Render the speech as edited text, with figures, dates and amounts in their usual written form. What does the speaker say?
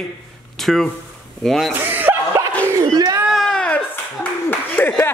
2, 1. Yes!